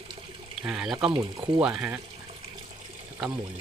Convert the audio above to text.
แล้วก็หมุนขั้วฮะ แล้วก็หมุน